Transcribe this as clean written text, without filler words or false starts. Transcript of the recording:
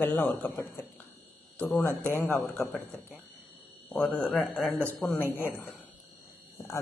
வெல்லம் ஒரு கப் எடுத்திருக்கேன். துருவன தேங்காய் ஒரு கப் எடுத்திருக்கேன். ஒரு 2 ஸ்பூன் நெய் எடுத்திருக்கேன்.